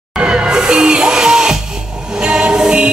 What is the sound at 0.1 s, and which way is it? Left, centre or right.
Music, centre.